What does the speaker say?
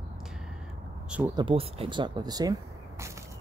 So they're both exactly the same.